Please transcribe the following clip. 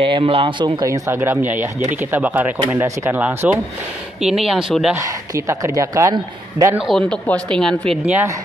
DM langsung ke Instagramnya ya. Jadi kita bakal rekomendasikan langsung ini yang sudah kita kerjakan, dan untuk postingan feednya.